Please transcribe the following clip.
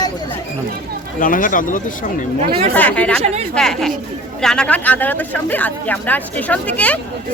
রানাঘাট আদালতের সামনে। হ্যাঁ, রানাঘাট আদালতের সামনে আজকে আমরা স্টেশন থেকে।